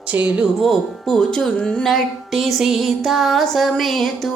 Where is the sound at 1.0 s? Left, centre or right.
Centre.